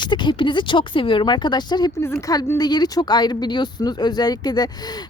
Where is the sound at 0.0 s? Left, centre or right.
Centre.